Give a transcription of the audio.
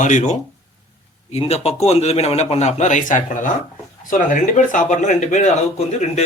மாறிடும். இந்த பக்கம் வந்ததுமே நம்ம என்ன பண்ணலாம் அப்படின்னா ரைஸ் ஆட் பண்ணலாம். ஸோ நாங்கள் 2 பேர் சாப்பிட்றோம்னா 2 பேர் அளவுக்கு வந்து 2.